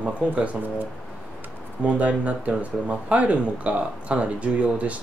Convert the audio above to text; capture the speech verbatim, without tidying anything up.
まあ、今回その問題になってるんですけど、まあ、ファイルもがかなり重要でして。